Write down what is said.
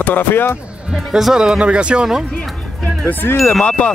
Cartografía. Eso era la navegación, ¿no? Sí, de mapas.